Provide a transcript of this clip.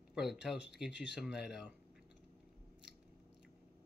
For the toast, get you some of that.